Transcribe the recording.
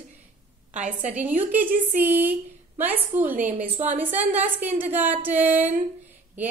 I study in UKGC. My school name is Swami Sandas Kindergarten.